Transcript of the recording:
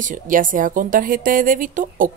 Ya sea con tarjeta de débito o